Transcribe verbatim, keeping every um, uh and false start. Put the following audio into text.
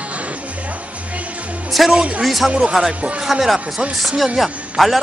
새로운 의상으로 갈아입고 카메라 앞에선 승연 양 발랄.